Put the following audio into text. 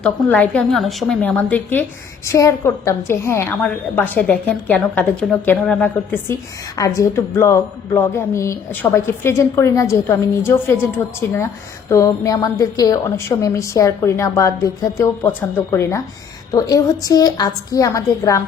তখন লাইভে আমি অনেক সময় মেহমানদেরকে শেয়ার করতাম যে হ্যাঁ, আমার বাসায় দেখেন কেন, কাদের জন্য কেন রান্না করতেছি। আর যেহেতু ব্লগে আমি সবাইকে প্রেজেন্ট করি না, যেহেতু আমি নিজেও প্রেজেন্ট হচ্ছি না, তো মেহমানদেরকে অনেক সময় আমি শেয়ার করি না বা দেখাতেও পছন্দ করি না। তো এ হচ্ছে আজকে আমাদের গ্রাম।